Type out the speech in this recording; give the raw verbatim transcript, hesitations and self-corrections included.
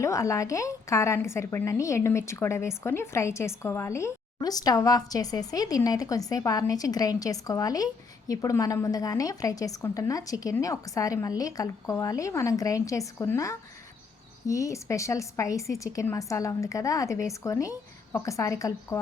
అలాగే కారానికి సరిపడినన్ని ఎండుమిర్చి కూడా వేసుకొని ఫ్రై చేసుకోవాలి. ఇప్పుడు స్టవ్ ఆఫ్ చేసేసి దీన్ని అయితే కొంచెంసేపు ఆరనిచ్చి గ్రైండ్ చేసుకోవాలి. ఇప్పుడు మనం ముందుగానే ఫ్రై చేసుకుంటున్న చికెన్ని ఒకసారి మళ్ళీ కలుపుకోవాలి. మనం గ్రైండ్ చేసుకున్న ఈ special spicy chicken masala ఉంది కదా, అది వేసుకొని ఒకసారి కలుపుకోవాలి.